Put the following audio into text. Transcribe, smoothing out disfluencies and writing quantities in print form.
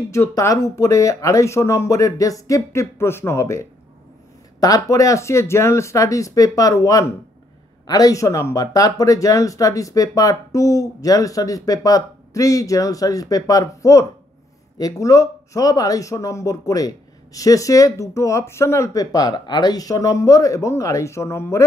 তার উপরে 250 নম্বরের ডেসক্রিপটিভ প্রশ্ন হবে। তারপরে আসছে general studies paper 1, 250 নম্বর। তারপরে general studies paper 2, general studies paper 3, general studies paper 4, এগুলো সব 250 নম্বর করে। শেষে দুটো অপশনাল পেপার 250 নম্বর এবং 250 নম্বরের।